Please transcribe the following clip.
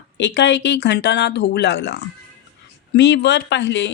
एकाएकी घंटानाद होऊ लागला. मी वर पाहिले.